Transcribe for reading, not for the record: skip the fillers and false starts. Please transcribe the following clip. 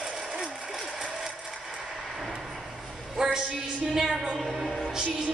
Where she's narrow, she's